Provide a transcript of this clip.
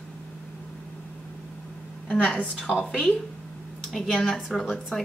And that is Toffee. Again, that's what it looks like.